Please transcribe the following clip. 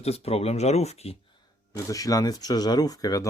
To jest problem żarówki, że zasilany jest przez żarówkę, wiadomo.